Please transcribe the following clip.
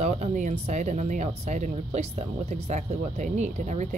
Out on the inside and on the outside and replace them with exactly what they need, and everything.